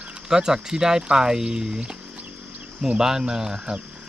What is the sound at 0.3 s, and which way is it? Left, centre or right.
Speech, centre.